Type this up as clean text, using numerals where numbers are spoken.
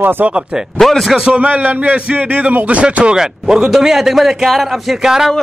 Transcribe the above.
Waa soo qabteen. Booliska Somaliland miyay CID-da Muqdisho joogaan? War guddoomiyaha degmada Kaaraan Abshir Kaaraan.